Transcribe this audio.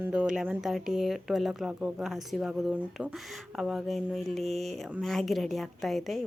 ಒಂದು 11:30 12 o'clock ಹೋಗುವ ಹಸಿವಾಗೋದು ಉಂಟು. ಆವಾಗ ಇನ್ನು ಇಲ್ಲಿ ಮ್ಯಾಗಿ ರೆಡಿ ಆಗ್ತಾ ಇದೆ.